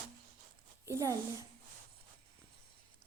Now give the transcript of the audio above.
İlerle.